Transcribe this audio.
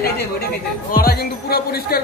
ওরা কিন্তু পুরো পরিষ্কার।